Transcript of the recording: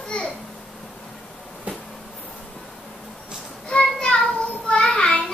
看到乌龟还。